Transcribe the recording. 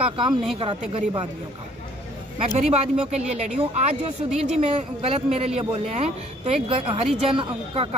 काम नहीं कराते गरीब आदमियों का। मैं गरीब आदमियों के लिए लड़ी हूँ। आज जो सुधीर जी मैं गलत मेरे लिए बोले हैं तो एक हरिजन का।